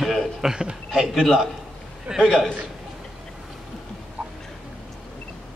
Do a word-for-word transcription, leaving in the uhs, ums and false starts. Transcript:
Good. Hey, good luck. Here it goes.